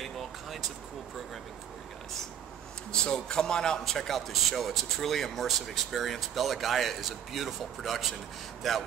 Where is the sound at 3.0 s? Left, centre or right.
Centre.